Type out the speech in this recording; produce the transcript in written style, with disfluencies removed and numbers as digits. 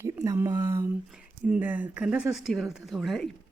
நம்ம இந்த கந்தசஷ்டி விரதத்தோட.